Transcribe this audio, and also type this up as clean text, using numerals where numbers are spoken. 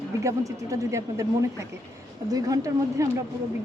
বিজ্ঞাপন চিত্রটা যদি আপনাদের মনে থাকে, 2 ঘন্টার মধ্যে আমরা পুরো।